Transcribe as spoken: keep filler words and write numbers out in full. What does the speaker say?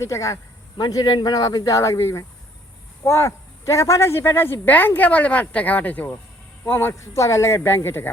টাকা মানুষের রেন্ট ভাড়া বাপের দেওয়া লাগবে। ক টাকা পাঠাইছি পাঠাইছি ব্যাংকে বলে টাকা পাঠাইছে ও। ও আমার তবে লাগে ব্যাংকে টাকা।